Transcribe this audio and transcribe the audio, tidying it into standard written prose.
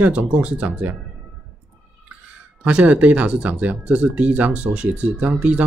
在总共是长这样，它现在的 data 是长这样，这是第一张手写字，刚刚第一张。